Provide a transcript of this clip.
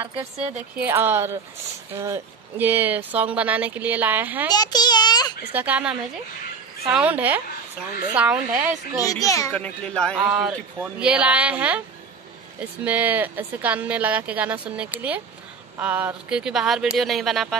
Market से देखिए, और ये सॉन्ग बनाने के लिए लाए हैं। देखिए। इसका क्या नाम है जी? साउंड है, साउंड है। इसको वीडियो शूट करने के लिए लाए हैं और क्योंकि फोन में आवाज़ ये लाए कम है। हैं इसमें ऐसे कान में लगा के गाना सुनने के लिए, और क्योंकि बाहर वीडियो नहीं बना पा।